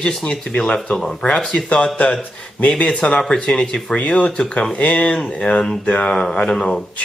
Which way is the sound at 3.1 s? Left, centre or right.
Centre.